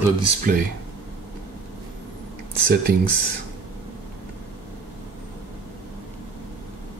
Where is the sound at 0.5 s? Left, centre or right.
Right.